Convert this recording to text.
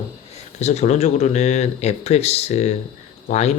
그래서 결론적으로는 fx, y는